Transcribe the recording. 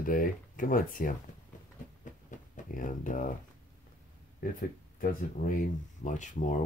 Today. Come on, Sam. And if it doesn't rain much more,